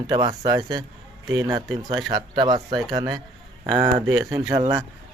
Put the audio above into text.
বাচ্চা হয়েছে, 3 আর 3 6 7টা বাচ্চা এখানে দিয়েছে ইনশাল্লাহ।